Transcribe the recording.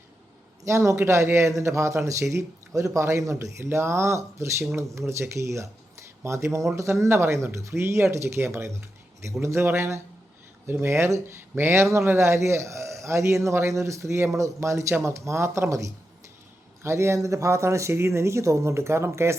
ഞാൻ നോക്കിയിട്ട് ആര്യ രാജേന്ദ്രന്റെ ഭാഗത്താണ് ശരി. അവർ പറയുന്നുണ്ട്, എല്ലാ ദൃശ്യങ്ങളും നിങ്ങൾ ചെക്ക് ചെയ്യുക. മാധ്യമങ്ങളോട് തന്നെ പറയുന്നുണ്ട്, ഫ്രീ ആയിട്ട് ചെക്ക് ചെയ്യാൻ പറയുന്നുണ്ട്. ഇതേക്കുറിച്ച് എന്ത് പറയാനാ? ഒരു മേയർ എന്നുള്ളൊരു ആര്യ എന്ന് പറയുന്ന ഒരു സ്ത്രീയെ നമ്മൾ മാനിച്ചാൽ മാത്രം മതി. ആര്യ രാജേന്ദ്രന്റെ ഭാഗത്താണ് ശരിയെന്ന് എനിക്ക് തോന്നുന്നുണ്ട്. കാരണം കെ.